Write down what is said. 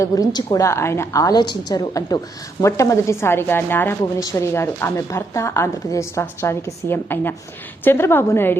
గురించి కూడా ఆయన ఆలోచించరు అంటూ మొట్టమొదటిసారిగా నారా భువనేశ్వరి గారు ఆమె భర్త ఆంధ్రప్రదేశ్ రాష్ట్రానికి సీఎం అయిన చంద్రబాబు నాయుడు.